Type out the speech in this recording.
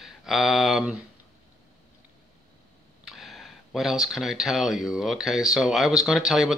What else can I tell you? Okay, so I was going to tell you about